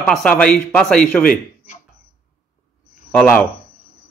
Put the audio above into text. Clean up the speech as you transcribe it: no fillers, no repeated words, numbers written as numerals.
Passava aí, passa aí, deixa eu ver. Olha lá, ó.